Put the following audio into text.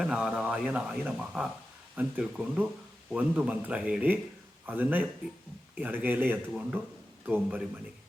ನಾರಾಯಣಾಯ ನಮಃ ಅಂತ ತಿಳ್ಕೊಂಡು ಒಂದು ಮಂತ್ರ ಹೇಳಿ ಅದನ್ನು ಎಡಗೈಲೇ ಎತ್ಕೊಂಡು ತೊಗೊಂಬರಿ ಮನೆಗೆ.